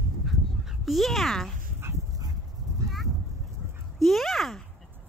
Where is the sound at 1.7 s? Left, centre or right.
Right.